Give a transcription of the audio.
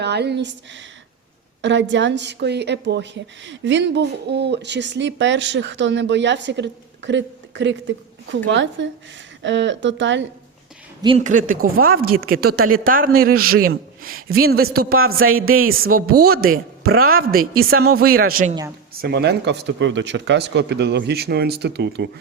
Реальність радянської епохи. Він був у числі перших, хто не боявся критикувати Він критикував, дітки, тоталітарний режим. Він виступав за ідеї свободи, правди і самовираження. Симоненко вступив до Черкаського педагогічного інституту.